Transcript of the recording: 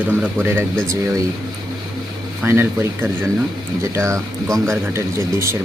তোমরা করে রাখবে যে ওই ফাইনাল পরীক্ষার জন্য, যেটা গঙ্গার ঘাটের যে দৃশ্যের।